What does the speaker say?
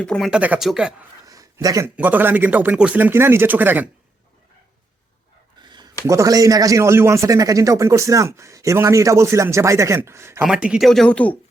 প্রমাণটা দেখাচ্ছি। ওকে, দেখেন গতকাল আমি গেমটা ওপেন করছিলাম কিনা নিজের চোখে দেখেন। গতকাল এই magazine only one সাইডের ম্যাগাজিনটা ওপেন করছিলাম এবং আমি এটা বলছিলাম যে ভাই দেখেন আমার টিকিটেও যেহেতু